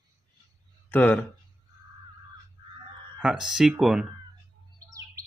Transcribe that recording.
तर हा सी कोन.